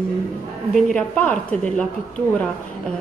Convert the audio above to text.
Venire a parte della pittura.